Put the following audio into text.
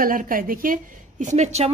Colour का है। देखिए इसमें चमक।